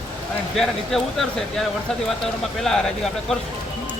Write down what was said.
અને જ્યારે નીચે ઉતરશે ત્યારે વરસાદી વાતાવરણમાં પહેલાં હરાજી આપણે કરશું.